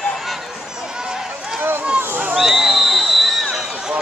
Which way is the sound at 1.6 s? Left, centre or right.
Right.